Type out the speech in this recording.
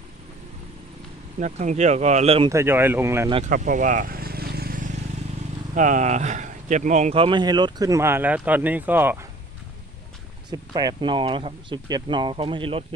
นักท่องเที่ยวก็เริ่มทยอยลงแล้วนะครับ เพราะว่า7 โมงเขาไม่ให้รถขึ้นมาแล้ว ตอนนี้ก็ 18 น.แล้วครับ 17 น.เขาไม่ให้รถขึ้น